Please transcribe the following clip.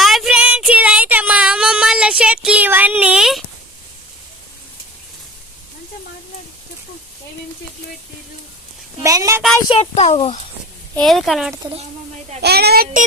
Hi friends, ఇదైతే మా అమ్మమ్మ వాళ్ళ చెట్లు ఇవన్నీ. మంచిగా మాట్లాడు, చెప్పు ఏమేమి చెట్లు పెట్టిర్రు? బెండకాయ చెట్టు అగో. ఏది కనబడుతుంది? అమ్మమ్మ అయితే. ఏడబెట్టి.